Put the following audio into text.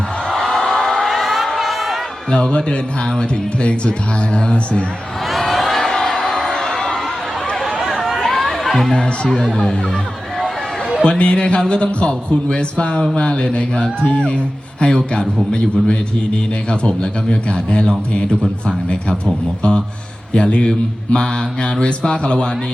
เราก็เดินทางมาถึงเพลงสุดท้ายแล้วสิ ไม่น่าเชื่อเลย วันนี้นะครับก็ต้องขอบคุณเวสป้ามากๆเลยนะครับ ที่ให้โอกาสผมมาอยู่บนเวทีนี้นะครับผมแล้วก็มีโอกาสได้ร้องเพลงให้ทุกคนฟังนะครับผมแล้วก็อย่าลืมมางานเวสป้าคาราวานนี้